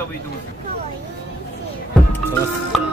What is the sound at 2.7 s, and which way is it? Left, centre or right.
Speech, centre.